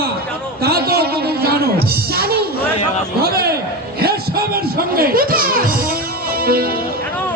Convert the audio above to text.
তা তো তুমি জানো। জানি। তবে এসবের সঙ্গে কোথায়?